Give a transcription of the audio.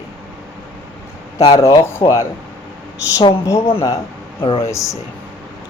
তা রক হওয়ার সম্ভাবনা রয়েছে।